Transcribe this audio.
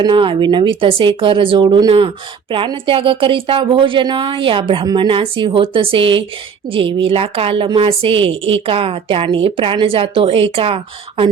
विनवितसे कर जोडून, प्राणत्याग करिता भोजन या ब्राह्मणासी होतसे. जेविला काल मासे एका, त्याने प्राण जातो एका.